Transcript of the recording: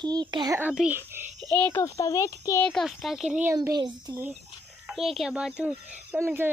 ठीक है, अभी एक हफ्ता वेट किए, एक हफ्ता के लिए हम भेज दिए। ये क्या बात हुई मम्मी? तो।